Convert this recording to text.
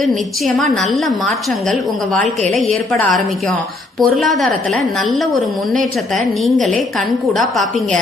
நிச்சயமா நல்ல மாற்றங்கள் உங்க வாழ்க்கையில ஏற்பட ஆரம்பிக்கும். பொருளாதாரத்துல நல்ல ஒரு முன்னேற்றத்தை நீங்களே கண்கூடா பாப்பீங்க.